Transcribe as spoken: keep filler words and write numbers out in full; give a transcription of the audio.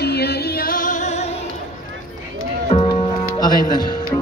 Ағайындар.